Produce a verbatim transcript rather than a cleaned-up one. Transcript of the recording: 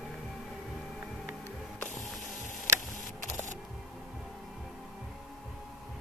(no speech)